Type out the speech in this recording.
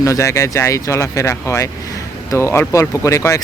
জায়গায় যাই, চলাফেরা হয়। তো অল্প অল্প করে কয়েক।